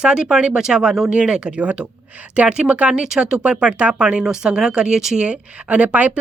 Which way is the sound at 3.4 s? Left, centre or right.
Right.